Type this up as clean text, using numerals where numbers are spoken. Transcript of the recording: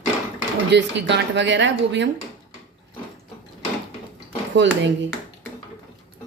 और जो इसकी गांठ वगैरह है वो भी हम खोल देंगे।